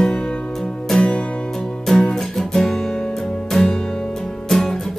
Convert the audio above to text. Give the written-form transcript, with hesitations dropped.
(no speech)